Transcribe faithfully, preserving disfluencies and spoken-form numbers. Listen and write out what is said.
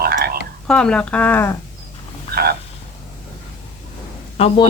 หาง พร้อมแล้วค่ะ ครับ เอาบน